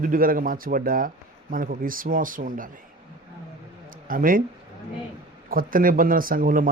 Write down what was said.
దుడ్డుగరగా మార్చబడ్డా మనకు ఒక విశ్వాసం ఉండాలి. ఆమేన్. కొత్త నిబంధన సంఘంలో.